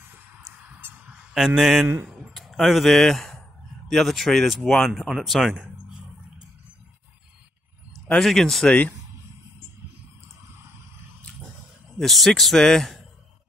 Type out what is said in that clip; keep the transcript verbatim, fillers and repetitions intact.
And then over there, the other tree, there's one on its own. As you can see, there's six there.